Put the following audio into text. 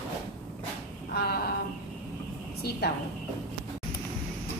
Sitaw.